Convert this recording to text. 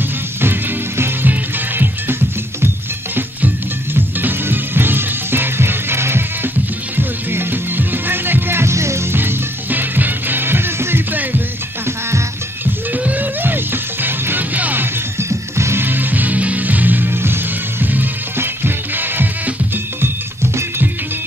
Do it again. Hey, that cat. Let me see, baby. Good God.